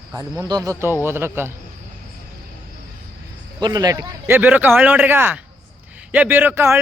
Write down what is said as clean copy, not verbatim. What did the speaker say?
ಅಲ್ಲಿ ಮುಂದೊಂದು ತೋ ಓದ್ಲಕ್ಕ ಫುಲ್ ಲೈಟ್. ಏ ಬೀರಕ್ಕ ಹೊಳ್ ನೋಡ್ರಿಗ, ಏ ಬೀರಕ್ಕ ಹೊಳ್.